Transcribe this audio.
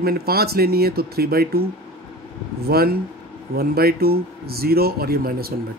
मैंने 5 लेनी है तो 3/2, 1, 1/2, 0 और ये -1/2।